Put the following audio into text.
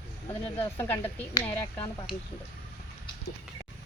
അതിനൊരു ദിവസം കണ്ടെത്തി നേരെയാക്കാമെന്ന് പറഞ്ഞിട്ടുണ്ട്.